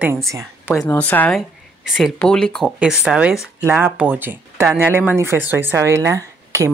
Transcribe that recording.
Pues no sabe si el público esta vez la apoye. Tania le manifestó a Isabela que